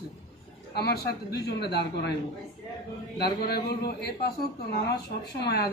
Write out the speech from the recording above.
আমার সাথে দুইজনকে দাঁড় করাইব, দাঁড় করাই বলবো এই পাঁচ ওয়াক্ত নামাজ সবসময়।